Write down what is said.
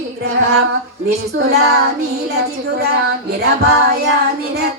വിഗ്രഹ നിസ്തുല നീലജിഗുര നിരപായ.